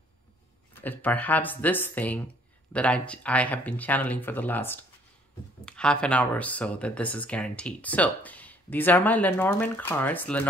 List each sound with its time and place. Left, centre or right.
0.7 s speech: centre